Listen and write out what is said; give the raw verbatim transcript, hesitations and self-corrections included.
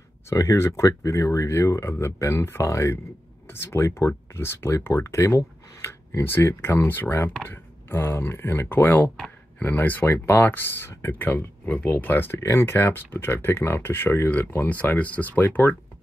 So here's a quick video review of the Benfei DisplayPort to DisplayPort cable. You can see it comes wrapped um, in a coil in a nice white box. It comes with little plastic end caps, which I've taken off to show you that one side is DisplayPort.